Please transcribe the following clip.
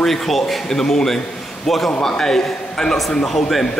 3 o'clock in the morning, woke up about 8, ended up spending the whole day in bed.